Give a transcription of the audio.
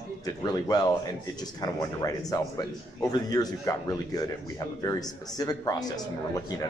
did really well, and it just kind of wanted to write itself. But over the years, we've got really good at, we have a very specific process when we're looking at